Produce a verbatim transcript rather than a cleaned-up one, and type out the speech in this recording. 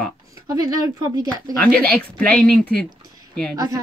I think they'll probably get the game. I'm just explaining to... Yeah. Just Okay.